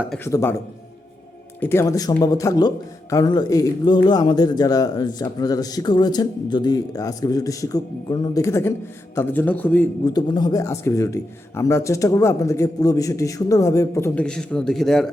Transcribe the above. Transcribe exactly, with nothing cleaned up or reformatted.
একশত বারো। এটি আমাদের সম্ভাব্য থাকলো, কারণ হলো এগুলো হলো আমাদের যারা, আপনারা যারা শিক্ষক রয়েছেন, যদি আজকে ভিডিওটি শিক্ষকগণ দেখে থাকেন তাদের জন্য খুবই গুরুত্বপূর্ণ হবে আজকে ভিডিওটি। আমরা চেষ্টা করব আপনাদেরকে পুরো বিষয়টি সুন্দরভাবে প্রথম থেকে শেষ পর্যন্ত দেখিয়ে দেওয়ার।